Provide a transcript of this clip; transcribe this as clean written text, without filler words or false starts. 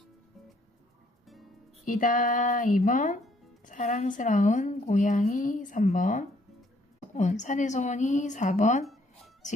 이다 2번, 사랑스러운 고양이 3번, 산에서 오니 4번.